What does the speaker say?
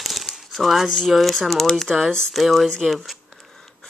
So as Yoyosam always does, they always give